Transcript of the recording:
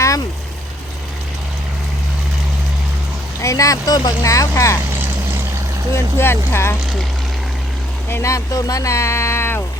ำ ให้น้ำต้นบักนาวค่ะ เพื่อนเพื่อนๆค่ะ ให้น้ำต้นมะนาว